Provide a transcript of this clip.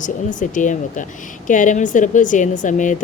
ഒന്ന് സെറ്റ് ചെയ്യാൻ വെക്കുക. കാരമൽ സിറപ്പ് ചെയ്യുന്ന സമയത്ത്.